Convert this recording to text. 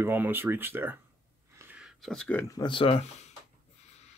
We've almost reached there. So that's good. Let's.